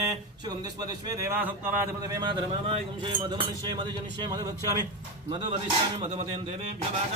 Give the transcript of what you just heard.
शुगं दिस्वदिश्वे देवा सप्तमाधिपतवे माधर्मामायुंशे मधुमनुष्ये मधुजनिष्ये मधुभक्ष्यामि मधुवदिष्यामि मधुमतेन देवेभ्यो।